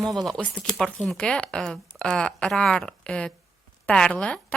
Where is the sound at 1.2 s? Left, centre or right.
Centre.